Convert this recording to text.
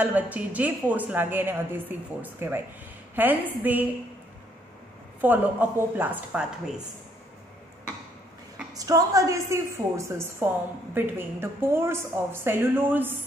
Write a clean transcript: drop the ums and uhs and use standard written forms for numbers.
વચ્ચે જે ફોર્સ લાગે એને અધેસિવ ફોર્સ કહેવાય. Hence they follow apoplast pathways. Strong adhesive forces form between the pores of cellulose.